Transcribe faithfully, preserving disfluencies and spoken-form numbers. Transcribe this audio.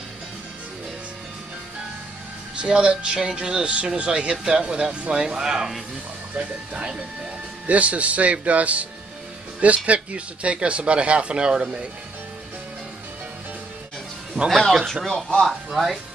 See how that changes as soon as I hit that with that flame? Wow. It's like a diamond, man. This has saved us. This pick used to take us about a half an hour to make. Oh my God. Now it's real hot, right?